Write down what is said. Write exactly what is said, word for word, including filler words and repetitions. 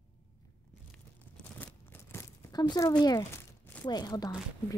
Come sit over here. Wait, hold on.